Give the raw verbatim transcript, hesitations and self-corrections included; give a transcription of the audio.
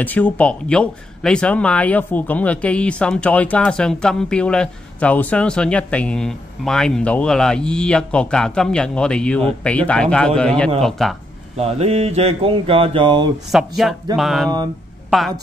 超薄玉，你想買一副咁嘅機芯，再加上金錶呢，就相信一定買唔到㗎啦！依一個價，今日我哋要俾大家嘅一個價，嗱，呢隻公價就十一萬八。